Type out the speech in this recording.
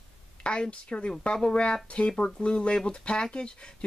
Items securely with bubble wrap, tape, or glue labeled to package. Do